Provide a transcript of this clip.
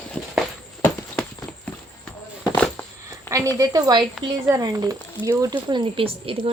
And ఇదైతే white pleaser అండి, beautiful ఉంది పీస్. ఇది.